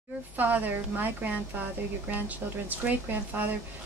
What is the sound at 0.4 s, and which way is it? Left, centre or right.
A woman's voice, right.